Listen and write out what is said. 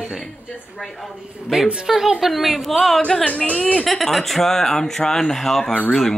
Thanks for helping me vlog, honey. I'm trying to help. I really